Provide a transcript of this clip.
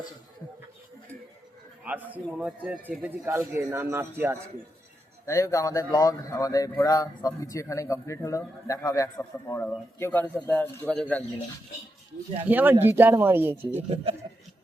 আসছি মনে হচ্ছে চেপেছি কালকে, না নাচছি আজকে। যাই হোক, আমাদের ব্লগ, আমাদের ঘোরা সব কিছু এখানে কমপ্লিট হলো। দেখা হবে এক সপ্তাহ পর আবার। কেউ কারোর সাথে আর যোগাযোগ রাখবি না। আমার গিটার মারিয়েছে।